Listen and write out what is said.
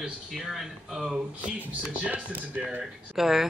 Ciarán O'Keeffe suggested to Derek. Go.